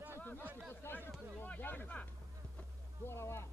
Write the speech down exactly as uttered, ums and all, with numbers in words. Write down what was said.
Мишке подскажи, он. Здорово.